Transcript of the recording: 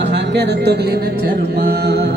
ಹಾಕ್ಯಾನ ತೊಗಲಿನ ಚರ್ಮ.